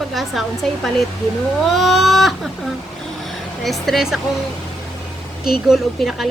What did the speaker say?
Pag-asa unsay ipalit, Ginoo. Na-stress akong kigol og pinaka.